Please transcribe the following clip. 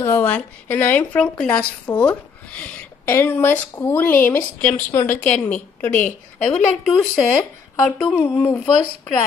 Agarwal and I am from class 4 and my school name is Gems Model Academy. Today I would like to share how to move a sprite.